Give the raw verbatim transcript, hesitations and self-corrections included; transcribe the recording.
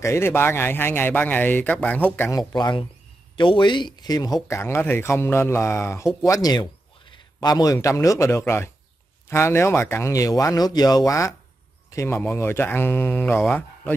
Kỹ thì ba ngày, hai ngày, ba ngày các bạn hút cặn một lần. Chú ý khi mà hút cặn thì không nên là hút quá nhiều, ba mươi phần trăm nước là được rồi ha. Nếu mà cặn nhiều quá, nước dơ quá, khi mà mọi người cho ăn rồi á, nó.